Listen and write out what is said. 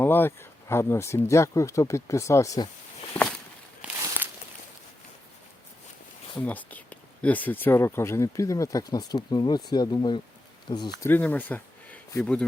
Лайк. Гарно всім дякую, хто підписався. Якщо цього року вже не підемо, так в наступному році, я думаю, зустрінемося і будемо.